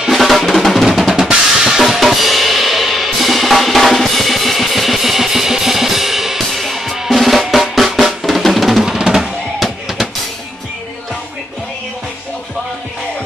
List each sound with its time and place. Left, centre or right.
0.1 s drum: centre
1.8 s drum kit: centre
8.9 s drum: centre
9.2 s music: centre